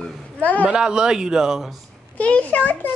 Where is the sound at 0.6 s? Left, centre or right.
Centre.